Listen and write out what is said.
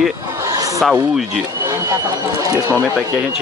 Saúde. Nesse momento aqui a gente